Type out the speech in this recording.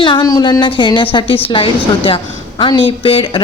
लहान मुलांना खेळण्यासाठी स्लाइड्स होत्या आणि पेड.